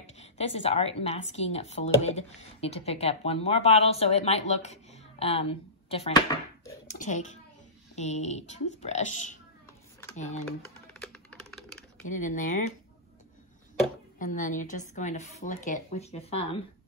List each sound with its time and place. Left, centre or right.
0.0 s a woman's voice: centre
11.0 s music: centre
12.1 s a woman's voice: left
14.1 s a woman's voice: left